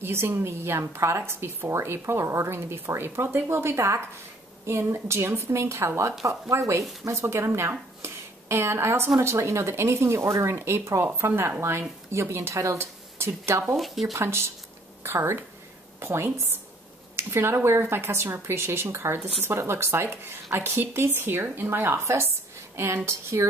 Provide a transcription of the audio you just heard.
Using the products before April or ordering them before April. They will be back in June for the main catalog, but why wait? Might as well get them now. And I also wanted to let you know that anything you order in April from that line, you'll be entitled to double your Punchcard points. If you're not aware of my customer appreciation card, this is what it looks like. I keep these here in my office, and here